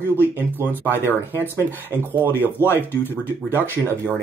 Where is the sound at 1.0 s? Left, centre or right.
Right.